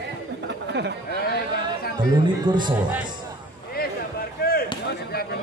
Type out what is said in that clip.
23-11.